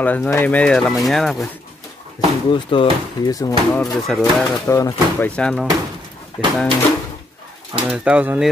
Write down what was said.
A las 9:30 de la mañana, pues es un gusto y es un honor de saludar a todos nuestros paisanos que están en los Estados Unidos.